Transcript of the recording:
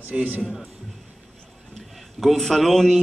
Sì, sì. Gonfaloni.